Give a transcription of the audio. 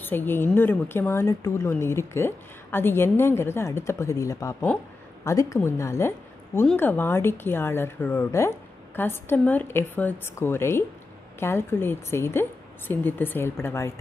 செய்ய இன்னொரு முக்கியமான டூல் ஒன்று இருக்குது. அது என்னங்கிறத அடுத்த பகுதியில் பார்ப்போம். அதுக்கு முன்னால் உங்கள் வாடிக்கையாளர்களோட கஸ்டமர் எஃபர்ட் ஸ்கோரை கால்குலேட் செய்து சிந்தித்து செயல்பட வாழ்த்து.